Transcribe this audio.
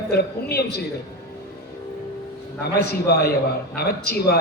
புண்ணியம் செய்தது. நமசிவாயவாள் நமச்சிவாய.